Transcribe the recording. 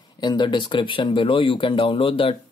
in the description below. You can download that.